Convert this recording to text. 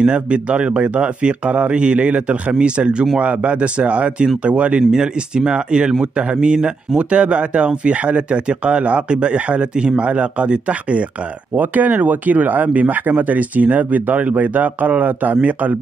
الاستئناف بالدار البيضاء في قراره ليلة الخميس الجمعة بعد ساعات طوال من الاستماع إلى المتهمين متابعتهم في حالة اعتقال عقب إحالتهم على قاضي التحقيق. وكان الوكيل العام بمحكمة الاستئناف بالدار البيضاء قرر تعميق.